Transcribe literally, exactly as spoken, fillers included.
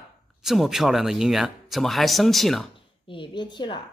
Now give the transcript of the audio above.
这么漂亮的银元，怎么还生气呢？咦，别提了。